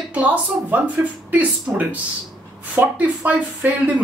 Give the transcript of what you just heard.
A class of 150 students, 45 failed in